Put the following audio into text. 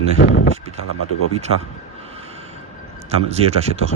Szpitala Madurowicza. Tam zjeżdża się trochę.